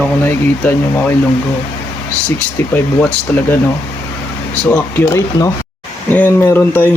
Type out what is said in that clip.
Kung nakikita nyo, mga kailonggo, 65 watts talaga, no? So accurate, no? Ngayon meron tayong